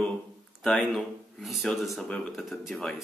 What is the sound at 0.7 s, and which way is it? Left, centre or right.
Speech, centre.